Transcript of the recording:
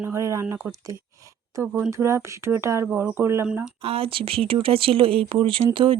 রান্নাঘরে রান্না করতে। তো বন্ধুরা, ভিডিওটা আর বড় করলাম না। আজ ভিডিওটা ছিল এই পর্যন্ত।